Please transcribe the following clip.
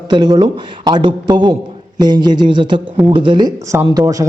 ലുകളും അടുപ്പവും ലൈംഗിക ജീവിതത്തെ കൂടുതൽ സന്തോഷ.